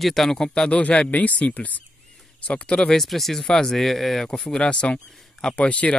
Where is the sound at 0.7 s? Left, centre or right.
Left.